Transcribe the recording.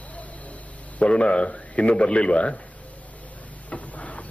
ವರುಣ ಇನ್ನೂ ಬರ್ಲಿಲ್ವಾ?